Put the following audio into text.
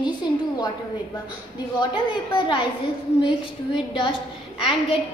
Into water vapor. The water vapor rises mixed with dust and get